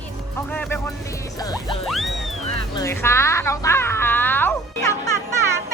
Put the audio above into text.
โอเค เป็นคนดีเฉยเลยมากเลยค่ะ น้องสาว ปักปักปัก